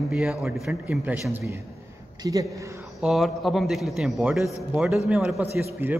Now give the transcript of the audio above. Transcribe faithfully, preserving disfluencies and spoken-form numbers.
भी है और डिफरेंट इंप्रेशंस भी हैं, ठीक है। और अब हम देख लेते हैं बॉर्डर्स। बॉर्डर्स में हमारे पास ये सुपीरियर।